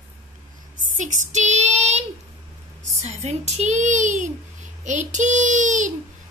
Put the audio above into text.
16, 17, 18.